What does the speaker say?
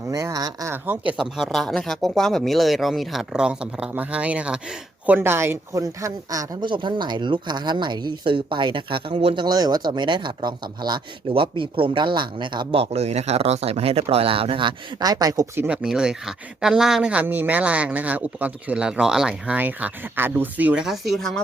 นะคะห้องเก็บสัมภาระนะคะกว้างๆแบบนี้เลยเรามีถาดรองสัมภาระมาให้นะคะ คนใดคนท่านท่านผู้ชมท่านไหนหรือลูกค้าท่านไหนที่ซื้อไปนะคะ กังวลจังเลยว่าจะไม่ได้ถาดรองสัมภาระหรือว่ามีพรมด้านหลังนะคะ บอกเลยนะคะ เราใส่มาให้เรียบร้อยแล้วนะคะ ได้ไปครบชิ้นแบบนี้เลยค่ะ ด้านล่างนะคะ มีแม่แรงนะคะ อุปกรณ์ฉุกเฉินและล้ออะไหล่ให้ค่ะดูซีลนะคะซีลทางมา